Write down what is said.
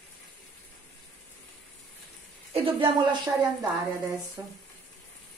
E dobbiamo lasciare andare adesso.